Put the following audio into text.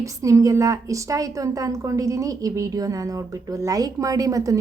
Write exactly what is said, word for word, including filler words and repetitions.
Tips ನಿಮಗೆಲ್ಲ ಇಷ್ಟ ಆಯಿತು ಅಂತ ಅಂದ್ಕೊಂಡಿದ್ದೀನಿ. ಈ ವಿಡಿಯೋನ ನೋಡಿಬಿಟ್ಟು ಲೈಕ್ ಮಾಡಿ ಮತ್ತು.